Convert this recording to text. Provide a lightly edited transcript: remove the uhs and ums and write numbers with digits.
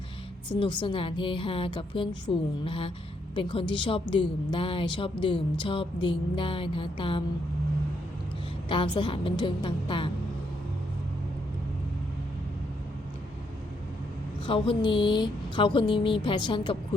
สนุกสนานเฮฮากับเพื่อนฝูงนะคะ เป็นคนที่ชอบดื่มได้ ชอบดื่ม ชอบ drink ได้นะคะตามสถานบันเทิงต่างๆ เขาคนนี้มี passion กับคุณ